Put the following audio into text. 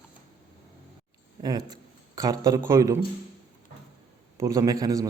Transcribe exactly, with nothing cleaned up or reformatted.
Evet, kartları koydum. Burada mekanizma.